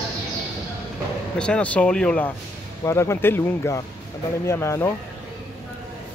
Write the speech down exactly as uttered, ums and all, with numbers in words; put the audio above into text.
Questa è una sogliola, guarda quanto è lunga, guarda la mia mano.